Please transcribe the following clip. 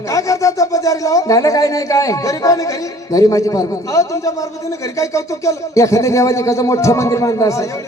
काय करतात त्या पजारीला हो? झालं काय नाही काय? घरी कोणी घरी? घरी माझी पार्वती. अहो, तुमच्या पार्वतीने घरी काय कौतुक केलं? एखाद्या देवाचे कसं मोठं मंदिर बांधलं असेल.